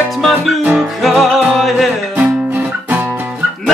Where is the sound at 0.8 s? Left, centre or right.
Centre.